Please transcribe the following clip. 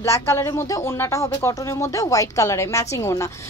Black কালারের মধ্যে, ওড়নাটা হবে কটনের মধ্যে, হোয়াইট কালারে ম্যাচিং ওড়না।